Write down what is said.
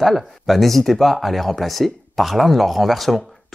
N'hésitez pas à les remplacer par l'un de leurs renversements.